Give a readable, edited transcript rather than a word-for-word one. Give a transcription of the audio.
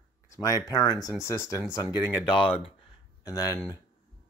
It's my parents' insistence on getting a dog and then